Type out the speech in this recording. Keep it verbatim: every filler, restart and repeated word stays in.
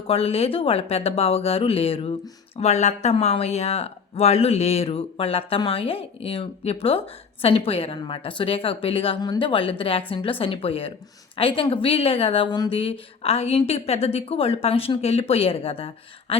కోడలు లేదు, వాళ్ళ పెద్ద బావగారు లేరు, వాళ్ళ అత్త మామయ్య వాళ్ళు లేరు. వాళ్ళ అత్త మామయ్య ఎప్పుడో చనిపోయారనమాట. సురేఖ పెళ్ళి కాకముందే వాళ్ళిద్దరు యాక్సిడెంట్లో చనిపోయారు. అయితే ఇంక వీళ్ళే కదా ఉంది, ఆ ఇంటికి పెద్ద దిక్కు, వాళ్ళు ఫంక్షన్కి వెళ్ళిపోయారు కదా. అని.